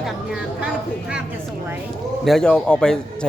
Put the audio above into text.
จัดงานถ้าเราผูกภาพจะสวย เดี๋ยวจะเอาไปใส่